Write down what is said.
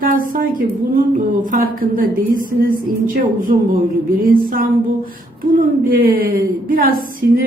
Sanki bunun farkında değilsiniz. İnce uzun boylu bir insan bu. Bunun biraz sinir.